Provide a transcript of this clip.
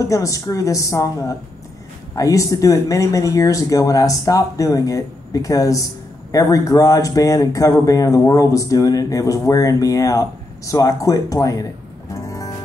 Going to screw this song up. I used to do it many, many years ago, and I stopped doing it because every garage band and cover band in the world was doing it, and it was wearing me out, so I quit playing it.